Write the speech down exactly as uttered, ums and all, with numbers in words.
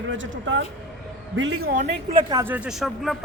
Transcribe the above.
রয়েছে। Total building অনেকগুলো কাজ হয়েছে, সবগুলো।